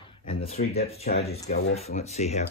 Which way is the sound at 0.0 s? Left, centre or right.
Centre.